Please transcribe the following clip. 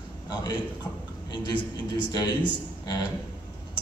in these days, and.